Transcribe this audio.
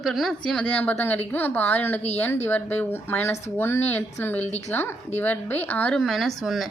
பெருக்குனா சேம் அதே நம்பர் தான் கிடைக்கும். அப்போ ஆறு அடுக்கு என் divide by minus ஒன்று எடுத்து நம்ம எழுதிக்கலாம். Divide by 6 minus 1.